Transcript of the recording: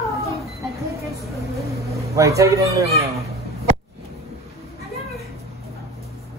I could just. Wait, take it in the living room.